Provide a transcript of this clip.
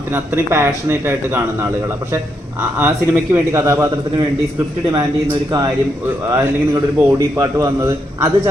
അത്രയും പാഷനേറ്റ് ആയിട്ട് കാണുന്ന ആളുകളാണ്. പക്ഷെ ആ സിനിമയ്ക്ക് വേണ്ടി, കഥാപാത്രത്തിന് വേണ്ടി സ്ക്രിപ്റ്റ് ഡിമാൻഡ് ചെയ്യുന്ന ഒരു കാര്യം, അല്ലെങ്കിൽ നിങ്ങളുടെ ഒരു ബോഡി പാർട്ട് വന്നത് അത്.